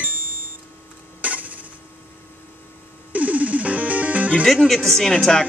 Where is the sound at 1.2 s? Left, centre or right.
Right.